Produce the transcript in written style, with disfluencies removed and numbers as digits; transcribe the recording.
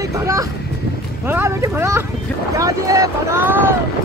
भगा भगा बेटे भगा, क्या जी भगा।